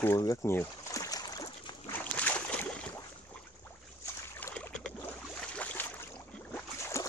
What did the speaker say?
Cua rất nhiều.